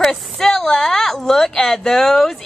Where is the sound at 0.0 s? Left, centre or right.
Centre.